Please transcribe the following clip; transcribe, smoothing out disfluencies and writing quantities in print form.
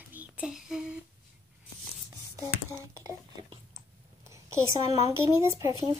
Okay, so my mom gave me this perfume.